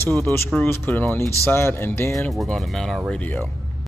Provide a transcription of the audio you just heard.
Two of those screws, put it on each side, and then we're going to mount our radio.